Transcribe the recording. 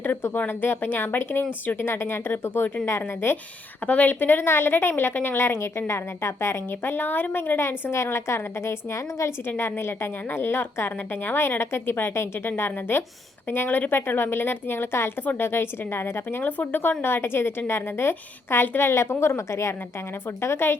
Trip പോണത്. അപ്പോൾ ഞാൻ പഠിക്കുന്ന ഇൻസ്റ്റിറ്റ്യൂട്ടിൽ നിന്നാണ് ഞാൻ ട്രിപ്പ് പോയിട്ടുണ്ടായിരുന്നത്. അപ്പോൾ വെളുപ്പിനൊരു 4:30 ടൈമിലൊക്കെ ഞങ്ങൾ ഇറങ്ങിയിട്ടുണ്ടായിരുന്നു കേട്ടോ. അപ്പോൾ ഇറങ്ങിയപ്പോൾ എല്ലാവരും ഭയങ്കര ഡാൻസും കാര്യങ്ങളൊക്കെ ആയിരുന്നു കേട്ടോ ഗൈസ്. ഞാനൊന്നും കളിച്ചിട്ടുണ്ടായിരുന്നില്ല കേട്ടോ. ഞാൻ നല്ല ഉറക്കമായിരുന്നു കേട്ടോ. ഞാൻ വയനാടൊക്കെ എത്തിയപ്പോഴാണ് എനിട്ടിട്ടുണ്ടായിരുന്നത്. അപ്പോൾ ഞങ്ങളൊരു പെട്രോൾ പമ്പിൽ നിർത്തി ഞങ്ങൾ കാലത്ത് ഫുഡൊക്കെ കഴിച്ചിട്ടുണ്ടായിരുന്നത്. അപ്പോൾ ഞങ്ങൾ ഫുഡ് കൊണ്ടുപോകട്ടെ ചെയ്തിട്ടുണ്ടായിരുന്നത്. കാലത്ത് വെള്ളപ്പം കുറുമക്കറി ആയിരുന്നു കേട്ടോ. അങ്ങനെ ഫുഡൊക്കെ കഴിച്ച്.